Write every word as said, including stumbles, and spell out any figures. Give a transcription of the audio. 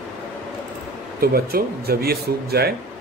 तो बच्चों, जब ये सूख जाए।